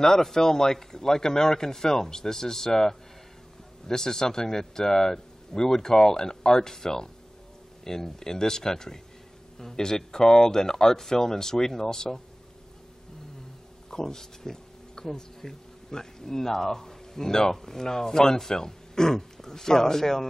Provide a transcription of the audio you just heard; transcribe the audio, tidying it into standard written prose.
Not a film like American films. This is something that we would call an art film in this country. Is it called an art film in Sweden also? Konstfilm. Konstfilm. Nej. No. No. No. Fun film. Fun film.